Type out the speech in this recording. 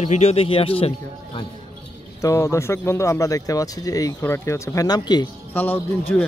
Video দেখে আসছেন। তো দর্শক বন্ধু, আমরা দেখতে পাচ্ছি যে এই ঘোড়াটি হচ্ছে, ভাইয়ের নাম কি? সালাউদ্দিন জুয়েল।